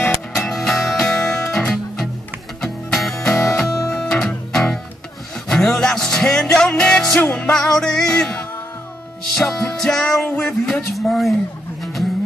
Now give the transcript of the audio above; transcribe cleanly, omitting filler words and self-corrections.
Well, I stand down next to a mountain, shut it down with the edge of mine.